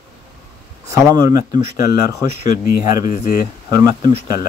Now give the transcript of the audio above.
Salam hörmətli müştərilər, xoş gördük hər birinizi. Hörmətli müştərilər.